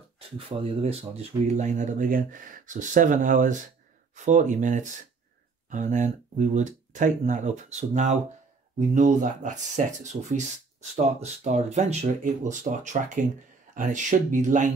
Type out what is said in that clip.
Too far the other way, so I'll just reline that up again. So 7 hours, 40 minutes, and then we would tighten that up. So now we know that that's set. So if we start the Star Adventurer, it will start tracking, and it should be lined.